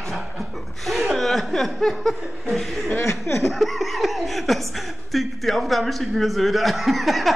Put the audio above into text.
Die Aufnahme schicken wir Söder.